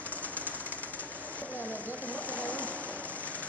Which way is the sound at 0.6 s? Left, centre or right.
Left.